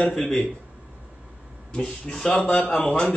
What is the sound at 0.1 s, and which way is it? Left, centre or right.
Speech, centre.